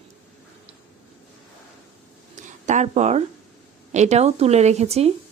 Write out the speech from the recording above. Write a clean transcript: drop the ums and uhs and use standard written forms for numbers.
তারপর এটাও তুলে রেখেছি।